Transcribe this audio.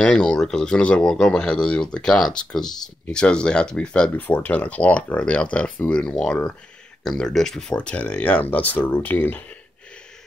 Hangover, because as soon as I woke up, I had to deal with the cats, because he says they have to be fed before 10 o'clock, or they have to have food and water in their dish before 10 a.m. That's their routine.